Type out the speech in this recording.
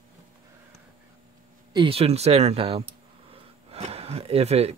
Eastern Standard Time. If it